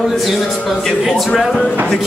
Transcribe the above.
Inexpensive. It's rather the